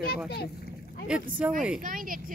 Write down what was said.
Watching. It's Zoe.